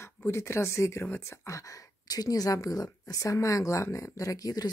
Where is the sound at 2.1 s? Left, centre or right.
Left.